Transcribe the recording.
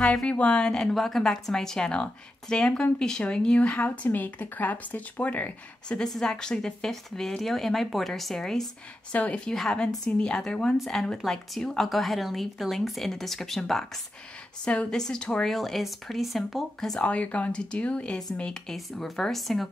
Hi everyone, and welcome back to my channel. Today I'm going to be showing you how to make the crab stitch border. So this is actually the fifth video in my border series. So if you haven't seen the other ones and would like to, I'll go ahead and leave the links in the description box. So this tutorial is pretty simple because all you're going to do is make a reverse single